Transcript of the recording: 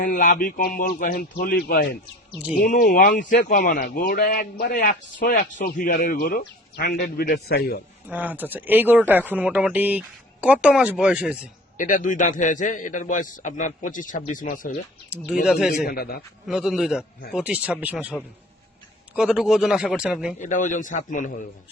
লাভি কম্বল কহেন, থলি কহেন, কোনো অংশে কমা না। গরুটা একবারে 100 100 ফিগারের গরু, 100 বিডের সাহিওয়াল। আচ্ছা আচ্ছা, এই গরুটা এখন মোটামুটি কত মাস বয়স হয়েছে? এটা দুই দাঁত হয়েছে। এটার বয়স আপনার 25-26 মাস হবে। দুই দাঁত হয়েছে? দুইখানটা দাঁত। নতুন দুই দাঁত, 25-26 মাস হবে। কতটুকু ওজন আশা করছেন আপনি? এটা ওজন 7 মণ হবে ভাই।